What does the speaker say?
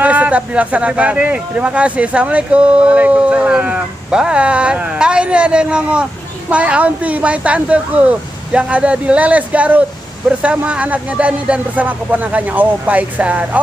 Tetap dilaksanakan. Terima kasih. Assalamualaikum. Waalaikumsalam. Bye. Ah, ini ada yang nongol. My auntie, my tanteku yang ada di Leles Garut bersama anaknya Dani dan bersama keponakannya. Oh, Pak Iksan.